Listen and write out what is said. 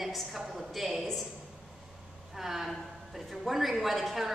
Next couple of days. But if you're wondering why the counter